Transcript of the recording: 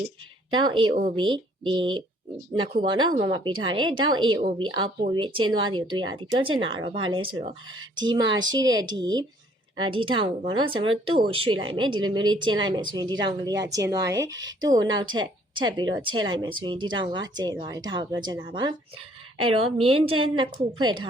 ထောင့် AOB ဒီနှစ်ခုပေါ့နော်ဟိုမှာပေးထားတယ်ထောင့် AOB အောက်ပို့၍ကျဉ်းသွားသည်ကိုတွေ့ရသည်ပြောချင်တာကတော့ဘာလဲဆိုတော့ဒီမှာရှိတဲ့ဒီထောင့်ကိုပေါ့နော်ဆရာမတို့သူ့ကိုရွှေ့လိုက်မယ်ဒီလိုမျိုးလေးကျဉ်းလိုက်မယ်ဆိုရင်ဒီထောင့်ကလေးကကျဉ်းသွားတယ်သူ့ကိုနောက်ထပ်ထပ်ပြီးတော့ချဲ့လိုက်မယ်ဆိုရင်ဒီထောင့်ကကျယ်သွားတယ်ဒါကိုပြောချင်တာပါ။အဲ့တော့မြင်းတန်းနှစ်ခုဖွဲ့ထား